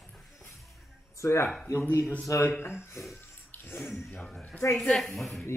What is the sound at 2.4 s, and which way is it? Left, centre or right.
Speech, left.